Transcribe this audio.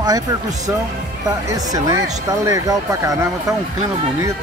A repercussão tá excelente, tá legal pra caramba, tá um clima bonito.